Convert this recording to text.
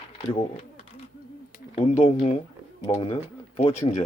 그리고 운동 후 먹는 보충제.